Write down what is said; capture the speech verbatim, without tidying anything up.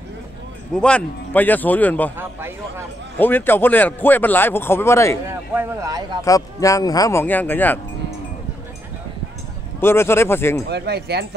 หมู่บ้านไปยโสอยู่เห็นบ่ ครับไปอยู่ครับ ผมเห็นเจ้าพ่อเลี้ยงคุ้ยมันหลายผมเข้าไปบ่ได้ ควายมันหลายครับ ครับยางหาหมองยางก็ยาก เปิดไว้เท่าไรพอเสียง เปิดไว้แสน